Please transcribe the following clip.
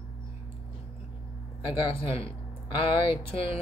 I got some eye tuna.